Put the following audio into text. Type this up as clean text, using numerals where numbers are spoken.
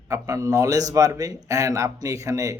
আপনার নলেজ বাড়বে অ্যান্ড আপনি এখানে।